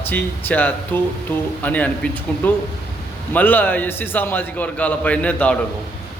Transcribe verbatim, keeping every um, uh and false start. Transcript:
చీ చ తు తు అని అనిపించుకుంటూ మళ్ళా ఎస్సీ సామాజిక వర్గాలపైనే దాడులు.